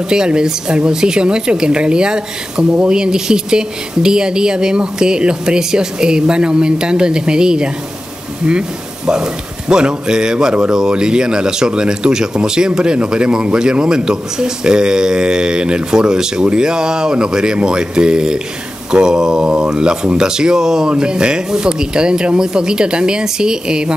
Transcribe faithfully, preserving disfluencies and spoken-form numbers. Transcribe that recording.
Al, al bolsillo nuestro, que en realidad, como vos bien dijiste, día a día vemos que los precios eh, van aumentando en desmedida. ¿Mm? Bárbaro. Bueno, eh, bárbaro, Liliana, las órdenes tuyas como siempre, nos veremos en cualquier momento. Sí. Eh, en el foro de seguridad, o nos veremos este, con la fundación. ¿eh? Dentro muy poquito, dentro de muy poquito también, sí. Eh, vamos.